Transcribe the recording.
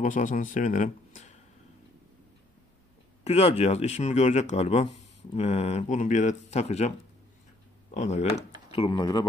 Basarsanız sevinirim. Güzel cihaz. İşimi görecek galiba. Bunu bir yere takacağım. Ona göre, durumuna göre.